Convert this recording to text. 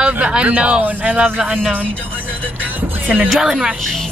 Love the unknown. I love the unknown. It's an adrenaline rush.